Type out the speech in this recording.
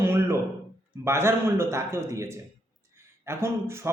মূল্য, বাজার মূল্য তাকেও দিয়েছে। এখন সব।